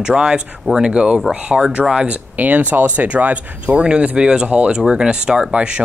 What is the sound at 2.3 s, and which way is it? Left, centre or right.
Speech, right.